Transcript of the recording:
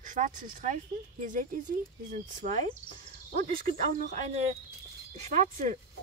Schwarzen Streifen. Hier seht ihr sie, die sind zwei. Und es gibt auch noch eine schwarze.